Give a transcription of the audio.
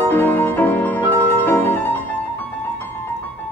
(no speech)